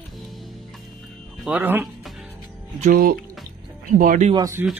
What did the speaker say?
और हम जो body wash use.